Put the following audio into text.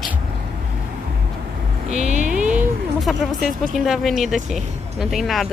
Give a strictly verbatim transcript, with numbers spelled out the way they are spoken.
E vou mostrar pra vocês um pouquinho da avenida aqui. Não tem nada.